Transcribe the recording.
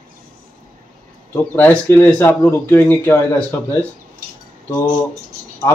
तो प्राइस के लिए ऐसे आप लोग रुके होंगे क्या आएगा इसका प्राइस। तो आप।